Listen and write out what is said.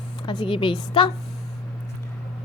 아직 입에 있어?